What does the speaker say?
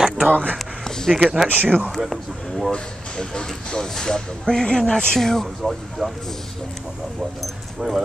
Dog, you getting that shoe? Weapons of war and started Are you getting that shoe? There's all your doctors and stuff, whatnot, whatnot. Well, anyway,